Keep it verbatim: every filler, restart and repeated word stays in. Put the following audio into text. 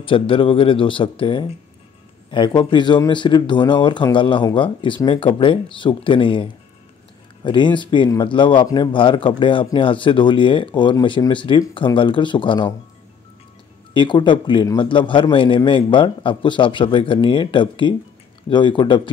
चद्दर वगैरह धो सकते हैं। एक्वा प्रिजर्व में सिर्फ धोना और खंगालना होगा, इसमें कपड़े सूखते नहीं हैं। रिंस स्पिन मतलब आपने बाहर कपड़े अपने हाथ से धो लिए और मशीन में सिर्फ खंगाल कर सुखाना हो। Eco tub clean मतलब हर महीने में एक बार आपको साफ़ सफाई करनी है टब की, जो इको टब।